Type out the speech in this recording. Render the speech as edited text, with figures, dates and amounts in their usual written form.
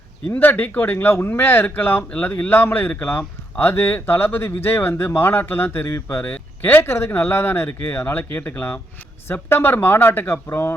இந்த டீகோடிங்ல உண்மையாக இருக்கலாம், அல்லது இல்லாமலும் இருக்கலாம். அது தளபதி விஜய் வந்து மாநாட்டில் தான் தெரிவிப்பார். கேட்கறதுக்கு நல்லா தானே இருக்குது, அதனால் கேட்டுக்கலாம். செப்டம்பர் மாநாட்டுக்கு அப்புறம்.